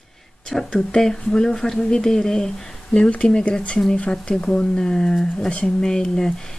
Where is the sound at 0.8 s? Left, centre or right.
Centre.